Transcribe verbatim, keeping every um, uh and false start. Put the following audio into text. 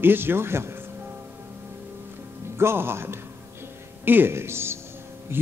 Is your health. God is.